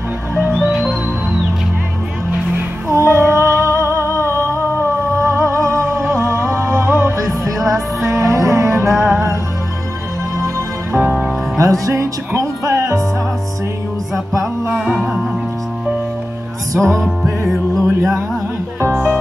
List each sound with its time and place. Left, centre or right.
2.9 s humming: right
4.7 s music: right
11.0 s music: centre
11.5 s music: right
14.9 s music: centre
16.7 s music: right